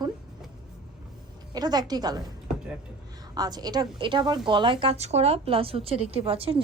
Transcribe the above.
এটা তো একটি কালার। আচ্ছা, এটা আবার গলায় কাজ করা, প্লাস হচ্ছে দেখতে পাচ্ছেন।